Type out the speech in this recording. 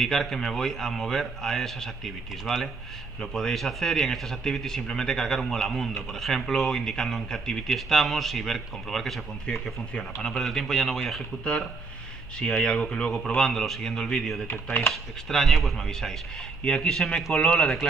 Indicar que me voy a mover a esas activities, ¿vale? Lo podéis hacer y en estas activities simplemente cargar un hola mundo, por ejemplo, indicando en qué activity estamos y ver, comprobar que funciona. Para no perder el tiempo ya no voy a ejecutar. Si hay algo que luego probándolo, siguiendo el vídeo, detectáis extraño, pues me avisáis. Y aquí se me coló la declaración.